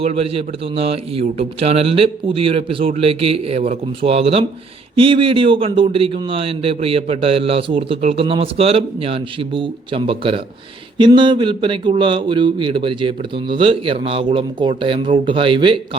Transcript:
പരിചയപ്പെടുത്തുന്ന ഈ യൂട്യൂബ് ചാനലിന്റെ പുതിയൊരു എപ്പിസോഡിലേക്ക് ഏവർക്കും സ്വാഗതം. ഈ വീഡിയോ കണ്ടുകൊണ്ടിരിക്കുന്ന എന്റെ പ്രിയപ്പെട്ട എല്ലാ സുഹൃത്തുക്കൾക്കും നമസ്കാരം. ഞാൻ ഷിബു ചമ്പക്കര. ഇന്ന് വിൽപ്പനയ്ക്കുള്ള ഒരു വീട് പരിചയപ്പെടുത്തുന്നത് എറണാകുളം കോട്ടയം റൂട്ട് ഹൈവേ.